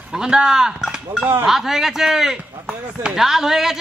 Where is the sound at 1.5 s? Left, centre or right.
Centre.